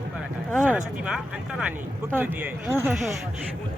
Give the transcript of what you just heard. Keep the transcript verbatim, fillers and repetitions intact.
सरस्वती माँ अंतरानी गुप्त निधि है।